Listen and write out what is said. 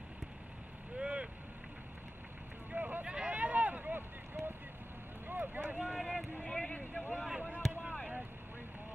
Good. Go, hustle, hustle, go up deep, go up deep. Go up, go wide, Anthony, go wide.